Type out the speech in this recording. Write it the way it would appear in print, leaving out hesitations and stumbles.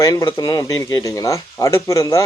பயன்படுத்தணும் அப்படின்னு கேட்டிங்கன்னா, அடுப்பு இருந்தால்